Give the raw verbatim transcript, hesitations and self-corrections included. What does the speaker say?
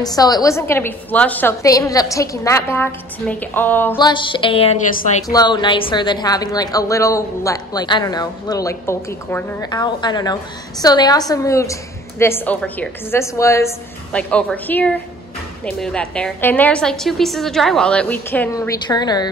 So it wasn't gonna be flush, so they ended up taking that back to make it all flush and just like flow nicer than having like a little, like, I don't know, little like bulky corner out. I don't know. So they also moved this over here because this was like over here. They moved that there. And there's like two pieces of drywall that we can return or